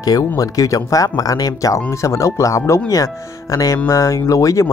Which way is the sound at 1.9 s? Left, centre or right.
Left.